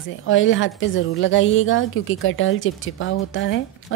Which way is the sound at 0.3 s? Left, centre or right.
Left.